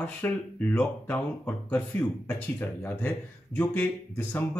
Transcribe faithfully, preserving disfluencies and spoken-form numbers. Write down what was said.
Partial lockdown और curfew अच्छी तरह याद है, जो कि दिसंबर।